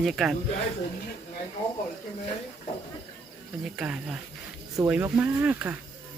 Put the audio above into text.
รยากาศ บรรยากาศค่ะ สวยมากๆค่ะ